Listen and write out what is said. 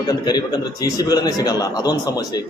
ಕರಿಬೇಕಂದ್ರೆ JCBಗಳನ್ನೇ ಸಿಗಲ್ಲ, ಅದೊಂದು ಸಮಸ್ಯೆ ಐತಿ.